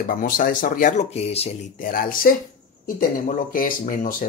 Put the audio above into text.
Vamos a desarrollar lo que es el literal C y tenemos lo que es menos